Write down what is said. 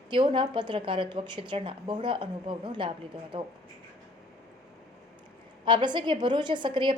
તેઓના પત્રકારત્વ ક્ષેત્રના બહોળા અનુભવનો લાભ લીધો હતો. આ પ્રસંગે ભરૂચ સક્રિય